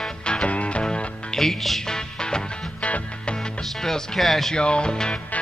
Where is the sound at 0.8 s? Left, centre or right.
Centre.